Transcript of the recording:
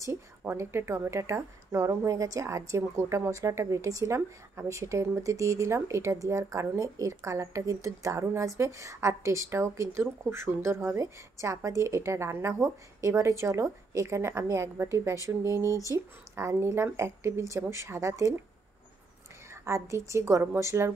অনেকটা টমেটোটা নরম হয়ে গেছে। আর যে গোটা মশলাটা বেটেছিলাম আমি সেটা এর মধ্যে দিয়ে দিলাম। এটা দেওয়ার কারণে এর কালারটা কিন্তু দারুণ আসবে আর টেস্টটাও কিন্তু খুব সুন্দর হবে। চাপা দিয়ে এটা রান্না হোক। এবারে চলো, এখানে আমি এক বাটি বেসন নিয়ে নিয়েছি আর নিলাম 1 টেবিল চামচ সাদা তেল আর দিচ্ছি গরম মশলার।